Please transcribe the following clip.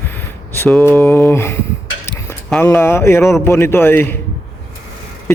So, ang error po nito ay